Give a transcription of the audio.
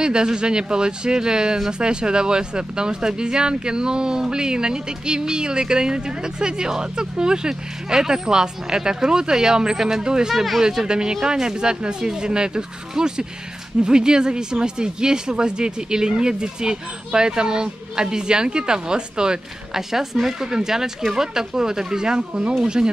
Мы даже с Женей получили настоящее удовольствие, потому что обезьянки, ну, блин, они такие милые, когда они на тебя так садятся кушать. Это классно, это круто. Я вам рекомендую, если будете в Доминикане, обязательно съездите на эту экскурсию, вне зависимости, есть ли у вас дети или нет детей. Поэтому обезьянки того стоят. А сейчас мы купим Дианочке вот такую вот обезьянку, но уже не